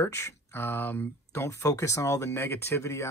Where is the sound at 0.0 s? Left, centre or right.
Left.